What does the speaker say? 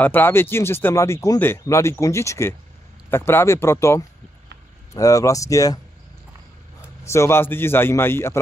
Ale právě tím, že jste mladý kundy, mladý kundičky, tak právě proto vlastně se o vás lidi zajímají a